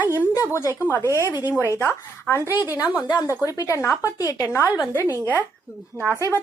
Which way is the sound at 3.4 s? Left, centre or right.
Left.